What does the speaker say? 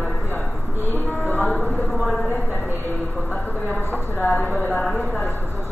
Y tomando un poquito como referencia que el contacto que habíamos hecho era Rilo de la Herramienta, la expresión.